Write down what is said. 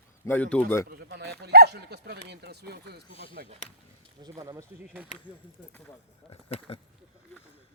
Na YouTube. Proszę pana, ja polityczne tylko sprawy mnie interesują, to jest poważnego. Proszę pana, mężczyźni się interesują tym, co jest poważne, tak?